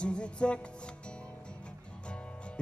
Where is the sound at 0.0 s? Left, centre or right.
Left.